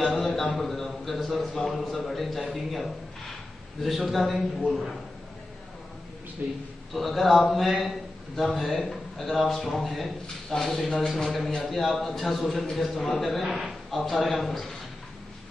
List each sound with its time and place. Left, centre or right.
0.6 s a man's voice: centre
6.4 s a man's voice: right
6.9 s a man's voice: centre
13.6 s a sound: centre
13.9 s a man's voice: centre